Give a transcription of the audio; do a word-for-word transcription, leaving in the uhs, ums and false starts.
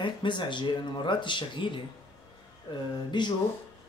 هيك مزعجة، انه مرات الشغيله آه، بيجوا.